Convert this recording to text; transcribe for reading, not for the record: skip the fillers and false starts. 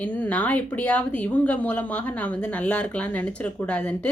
நான் எப்படியாவது இவங்க மூலமாக நான் வந்து நல்லா இருக்கலாம்னு நினச்சிடக்கூடாதுன்ட்டு.